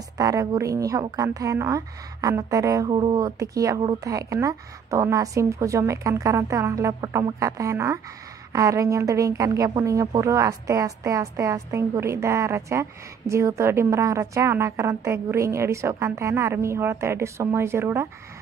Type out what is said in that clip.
ᱥᱮᱛᱟᱜ ᱨᱮ ᱜᱩᱨᱤᱡ ᱤᱧ ᱮᱦᱚᱵ ᱟᱠᱟᱱ ᱛᱟᱦᱮᱱᱚᱜᱼᱟ᱾ ᱟᱨ ᱱᱚᱛᱮ ᱨᱮ ᱦᱩᱲᱩ ᱛᱤᱠᱤᱭᱟᱜ ᱦᱩᱲᱩ ᱛᱟᱦᱮᱸ ᱠᱟᱱᱟ, ᱛᱚ ᱚᱱᱟ ᱥᱤᱢ ᱠᱚ ᱡᱚᱢᱮᱫ ᱠᱟᱱ ᱠᱟᱨᱚᱱ ᱛᱮ ᱚᱱᱟ ᱦᱚᱸᱞᱮ ᱯᱚᱴᱚᱢ ᱟᱠᱟᱫ ᱛᱟᱦᱮᱱᱚᱜᱼᱟ᱾ ᱟᱨ ᱧᱮᱞ ᱫᱟᱲᱮᱭᱟᱹᱧ ᱠᱟᱱ ᱜᱮᱭᱟ ᱵᱚᱱ, ᱤᱧ ᱦᱚᱸ ᱯᱩᱨᱟᱹ ᱟᱥᱛᱮ ᱟᱥᱛᱮ ᱟᱥᱛᱮ ᱟᱥᱛᱮᱧ ᱜᱩᱨᱤᱡ ᱮᱫᱟ ᱨᱟᱪᱟ, ᱡᱮᱦᱮᱛᱩ ᱟᱹᱰᱤ ᱢᱟᱨᱟᱝ ᱨᱟᱪᱟ, ᱚᱱᱟ ᱠᱟᱨᱚᱱ ᱛᱮ ᱜᱩᱨᱤᱡ ᱤᱧ ᱟᱹᱲᱤᱥᱚᱜ ᱠᱟᱱ ᱛᱟᱦᱮᱱᱟ᱾ ᱟᱨ ᱢᱤᱫ ᱦᱚᱲ ᱛᱮ ᱟᱹᱰᱤ ᱥᱚᱢᱚᱭ ᱡᱟᱹᱨᱩᱲᱟ᱾